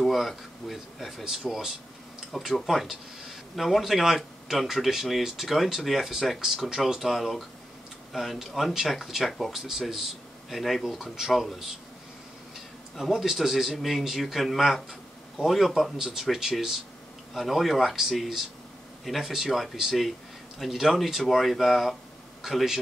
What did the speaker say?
Work with FSForce up to a point. Now, one thing I've done traditionally is to go into the FSX controls dialog and uncheck the checkbox that says enable controllers. And what this does is it means you can map all your buttons and switches and all your axes in FSUIPC, and you don't need to worry about collision.